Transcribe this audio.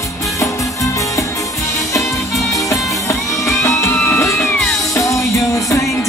So you think.